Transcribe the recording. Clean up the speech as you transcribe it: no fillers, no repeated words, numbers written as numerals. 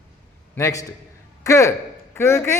Next క్. క్కి.